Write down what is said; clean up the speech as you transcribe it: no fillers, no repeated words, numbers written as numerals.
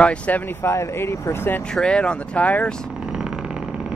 Probably 75-80% tread on the tires.